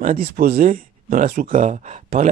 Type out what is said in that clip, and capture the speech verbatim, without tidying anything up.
Indisposé dans la souka, parler.